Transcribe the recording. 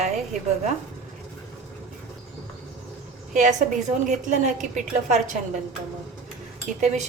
आहे. हे बघा, हे असं भिजवून घेतलं ना की पिठलं फार छान बनतं. मग इथे मी.